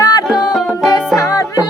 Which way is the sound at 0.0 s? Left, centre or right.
Left.